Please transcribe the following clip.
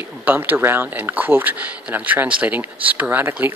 Bumped around and, quote, and I'm translating, sporadically